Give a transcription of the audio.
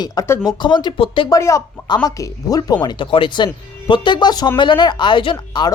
অর্থাৎ মুখ্যমন্ত্রী প্রত্যেকবারই আমাকে ভুল প্রমাণিত করেছেন। প্রত্যেকবার সম্মেলনের আয়োজন আরও।